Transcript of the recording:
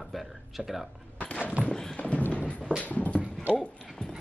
Better. Check it out. Oh.